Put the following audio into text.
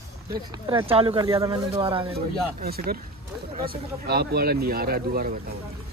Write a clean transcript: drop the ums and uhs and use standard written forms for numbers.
अरे चालू कर दिया था मैंने, दोबारा आ गया। ऐसे कर, आप वाला नहीं आ रहा, दोबारा बताओ।